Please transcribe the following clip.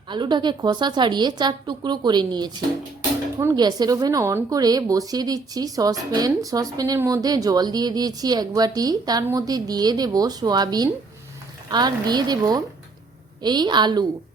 আলুটাকে খোসা ছাড়িয়ে 4 টুকরো করে নিয়েছি। এখন গ্যাসের ওভেন অন করে বসিয়ে দিচ্ছি সসপ্যান। সসপ্যানের মধ্যে জল দিয়ে দিয়েছি এক বাটি। তার মধ্যে দিয়ে দেব সোয়াবিন আর দিয়ে দেব এই আলু।